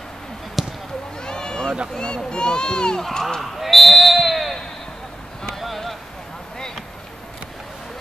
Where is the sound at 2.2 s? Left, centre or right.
Left.